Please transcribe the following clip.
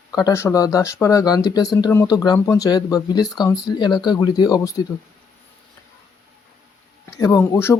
কাটাশোলা, দাসপাড়া, গান্ধী প্লেসেন্টার মতো গ্রাম পঞ্চায়েত বা village council এলাকাগুলিতে অবস্থিত। এবং ওসব।